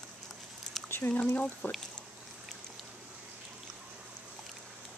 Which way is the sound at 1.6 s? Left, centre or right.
Left.